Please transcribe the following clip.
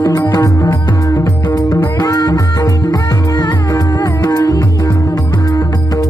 करावा विठ्ठल जीव भाव.